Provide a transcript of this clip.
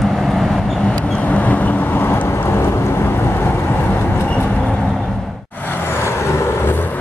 (no speech)